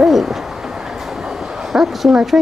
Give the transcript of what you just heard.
Train. I can see my train.